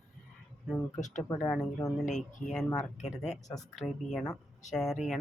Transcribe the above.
നിങ്ങൾക്ക് ഇഷ്ടപ്പെടുകയാണെങ്കിൽ ഒന്ന് ലൈക്ക് ചെയ്യാൻ മറക്കരുത്, സബ്സ്ക്രൈബ് ചെയ്യണം, ഷെയർ ചെയ്യണം.